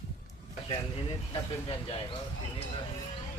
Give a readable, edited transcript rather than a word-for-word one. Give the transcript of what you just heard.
แผ่นทีนี้ถ้าเป็นแผ่นใหญ่ก็ทีนี้ก็